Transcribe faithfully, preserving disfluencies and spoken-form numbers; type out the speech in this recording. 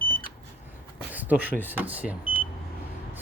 сто шестьдесят семь.